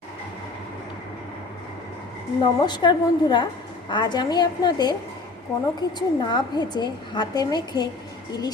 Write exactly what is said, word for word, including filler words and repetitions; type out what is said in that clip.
নমস্কার বন্ধুরা, আজ আমি আপনাদের কোনো কিছু না ভেজে হাতে মেখে ইলিশ।